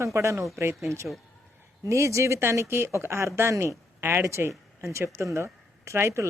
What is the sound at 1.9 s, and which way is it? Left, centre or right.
Speech, right.